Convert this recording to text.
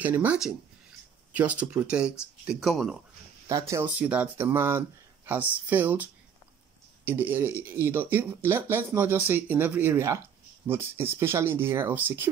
Can imagine, just to protect the governor. That tells you that the man has failed in the area. You know, let's not just say in every area, but especially in the area of security.